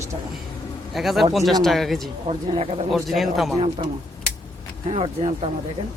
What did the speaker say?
টাকা। 1050 টাকা KG. Original 1050 original তামা। অরিজিনাল তামা, হ্যাঁ, অরিজিনাল তামা দেখেন।